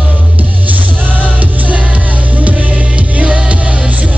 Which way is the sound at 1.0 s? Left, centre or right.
Right.